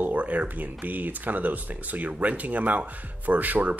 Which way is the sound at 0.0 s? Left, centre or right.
Right.